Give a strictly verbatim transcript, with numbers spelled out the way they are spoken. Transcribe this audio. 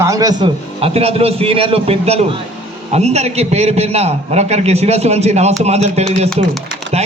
కాంగ్రెస్ అతిరథులు, సీనియర్లు, పెద్దలు అందరికీ పేరు పేరున మరొకరికి శిరస్సు వంచి నమస్సుమాంజలు తెలియజేస్తూ.